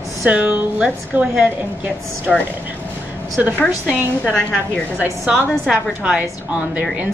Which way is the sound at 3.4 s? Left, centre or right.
Centre.